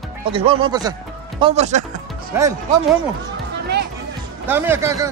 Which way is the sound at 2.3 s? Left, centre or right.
Centre.